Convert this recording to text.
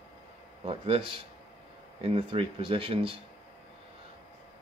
Like this, in the three positions.